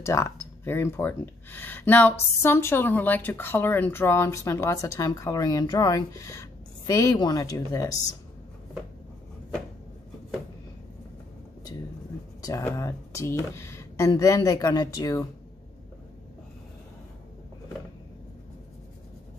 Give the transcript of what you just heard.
Dot. Very important. Now, some children who like to color and draw and spend lots of time coloring and drawing, they want to do this. Do, da, dee. And then they're going to do